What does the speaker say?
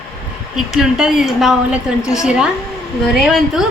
ఇట్లుంటుంది మా వాళ్ళతో చూసిరా. ఇగో రేవంత్.